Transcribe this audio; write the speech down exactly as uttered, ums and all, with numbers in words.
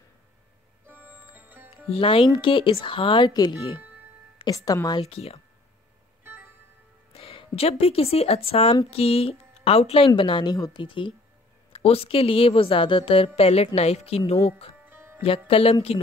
Line के इजहार के लिए इस्तेमाल किया। जब भी किसी अजसाम की आउटलाइन बनानी होती थी, उसके लिए वो ज़्यादातर पैलेट नाइफ़ की नोक या कलम की।